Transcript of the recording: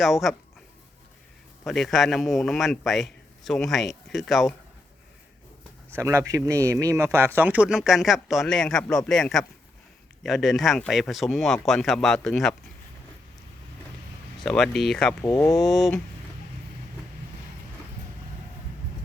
ก่าครับ พอได้ค่าน้ำมูกน้ำมันไปส่งให้คือเก่า สำหรับคลิปนี้มีมาฝากสองชุดน้ำกันครับ ตอนแรกครับ รอบแรกครับ เดี๋ยวเดินทางไปผสมงัวก่อนครับบ่าวตึงครับ สวัสดีครับผม